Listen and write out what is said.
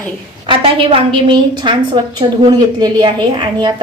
आता ही वांगी मी छान स्वच्छ धुवून घेतलेली आहे आणि आता.